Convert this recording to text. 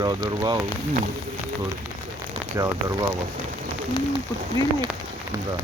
Одорвав, ну, то ця одорвалася. Подкрильник. Да.